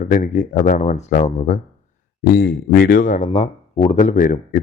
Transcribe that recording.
എനിക്ക് അതാണ് മനസ്സിലാവുന്നത്. ഈ വീഡിയോ കാണുന്ന കൂടുതൽ പേരും.